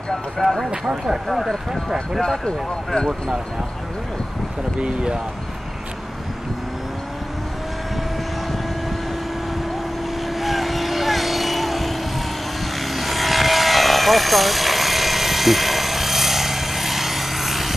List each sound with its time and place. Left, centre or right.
0.4 s speech: centre
4.7 s speech: right
10.3 s vehicle: centre